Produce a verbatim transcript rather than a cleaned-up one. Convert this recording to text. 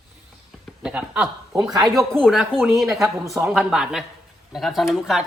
นะครับอ้าวผมขายยกคู่นะคู่นี้นะครับ ผม สองพัน บาทนะนะครับสำหรับลูกค้า